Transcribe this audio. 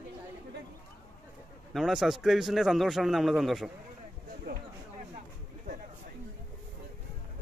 നമ്മളെ സബ്സ്ക്രൈബേഴ്സിന്റെ സന്തോഷമാണ് നമ്മളെ സന്തോഷം.